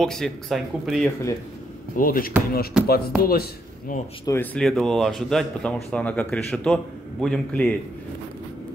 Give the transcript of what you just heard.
Боксе к Саньку приехали. Лодочка немножко подсдулась. Ну, что и следовало ожидать, потому что она как решето. Будем клеить.